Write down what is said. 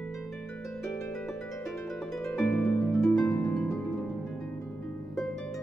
(no speech)